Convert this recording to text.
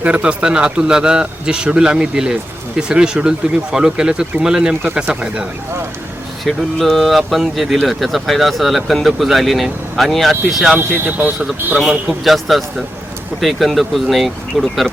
करत असताना अतुल दादा, जे शेड्यूल आम्ही दिले ते सगळे शेड्यूल तुम्ही फॉलो केल्याचा तुम्हाला नेमका कसा फायदा झाला? शेड्यूल आपण जे दिलं त्याचा फायदा असा झाला, कंदकूज आली नाही आणि अतिशय आमच्या इथे पावसाचं प्रमाण खूप जास्त असतं, कुठेही कंदकूज नाही, कुठं.